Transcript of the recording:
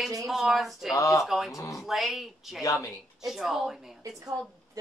James Marsden is going to play James. Yummy. It's called.